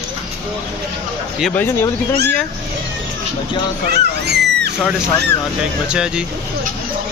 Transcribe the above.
ये भाईजान ये वाली कितने की है? 7,500 का एक बच्चा है जी।